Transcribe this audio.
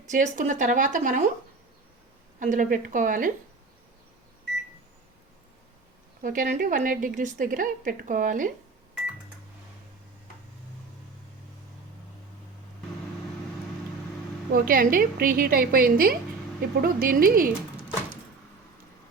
చేసుకున్న తర్వాత మనం అందులో పెట్టుకోవాలి. ఓకేనండి, 180 డిగ్రీస్ దగ్గర పెట్టుకోవాలి. ఓకే అండి, ప్రీ హీట్ అయిపోయింది. ఇప్పుడు దీన్ని